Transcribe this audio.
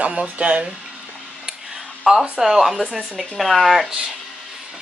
Almost done. Also, I'm listening to Nicki Minaj.